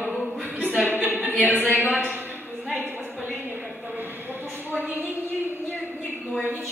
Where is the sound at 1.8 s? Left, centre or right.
Right.